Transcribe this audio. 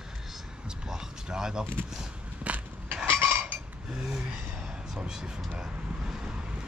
It's blocked dry though. It's obviously from there.